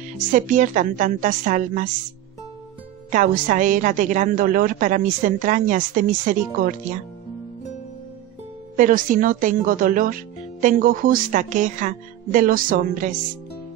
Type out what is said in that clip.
se pierdan tantas almas. Causa era de gran dolor para mis entrañas de misericordia. Pero si no tengo dolor, tengo justa queja de los hombres.